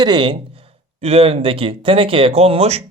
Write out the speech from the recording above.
Direğin üzerindeki tenekeye konmuş.